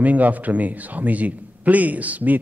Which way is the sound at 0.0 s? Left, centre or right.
Right.